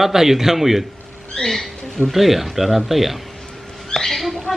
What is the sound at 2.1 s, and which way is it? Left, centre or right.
Speech, centre.